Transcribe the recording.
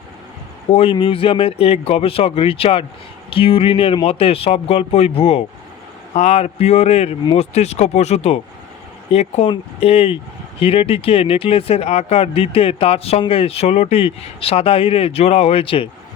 ওই মিউজিয়ামের এক গবেষক রিচার্ড কিউরিনের মতে সব গল্পই ভুয়ো, আর পিয়রের মস্তিষ্ক প্রসূত। এখন এই হিরেটিকে নেকলেসের আকার দিতে তার সঙ্গে 16টি সাদা হিরে জোড়া হয়েছে।